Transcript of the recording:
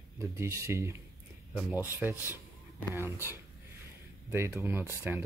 The DC MOSFETs, and they do not stand.